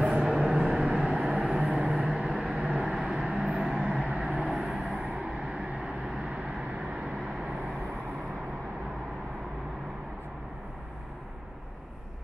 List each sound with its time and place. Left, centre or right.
0.0 s vehicle: centre
2.8 s vehicle: centre
3.3 s vehicle: right
3.6 s vehicle: centre